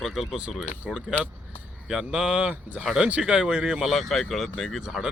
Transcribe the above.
प्रकल्प सुरू आहे. थोडक्यात यांना झाडांशी काय वैरी आहे मला काय कळत नाही की झाडं.